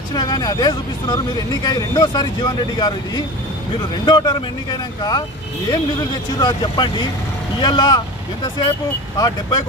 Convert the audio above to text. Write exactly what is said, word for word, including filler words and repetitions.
వచ్చినా కానీ అదే చూపిస్తున్నారు. మీరు ఎన్నికై రెండోసారి జీవన్ రెడ్డి గారు, ఇది మీరు రెండో టర్మ్ ఎన్నికైనాక ఏం నిధులు తెచ్చిర్రు అది చెప్పండి. ఇవాళ ఎంతసేపు ఆ డెబ్బై.